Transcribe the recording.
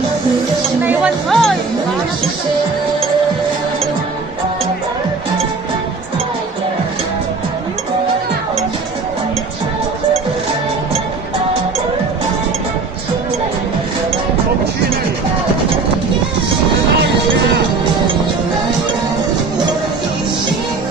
Naiwan, hoy!